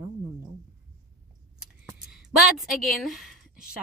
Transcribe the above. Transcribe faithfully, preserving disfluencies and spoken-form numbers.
No, no, no. But again, shout